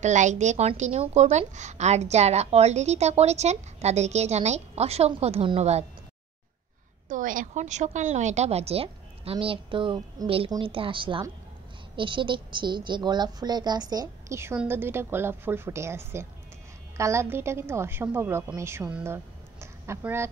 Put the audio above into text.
Like দিয়ে continue করবেন, আর যারা অলরেডি তা করেছেন তাদেরকে জানাই অসংখ্য ধন্যবাদ। তো এখন সকাল 9টা বাজে, আমি একটু বেলকুনিতে আসলাম, এসে দেখছি যে গোলাপ ফুলের গাছে কি সুন্দর দুইটা গোলাপ ফুল ফুটে আছে। কালার দুইটা কিন্তু অসম্ভব রকমের সুন্দর। আপনারা